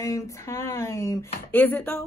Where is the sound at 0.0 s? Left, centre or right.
Centre.